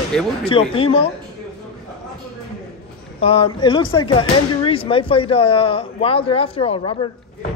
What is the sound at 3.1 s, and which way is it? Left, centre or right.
Speech, left.